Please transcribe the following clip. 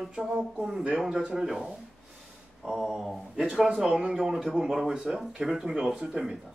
조금 내용 자체를요. 예측 가능성이 없는 경우는 대부분 뭐라고 했어요? 개별 통계가 없을 때입니다.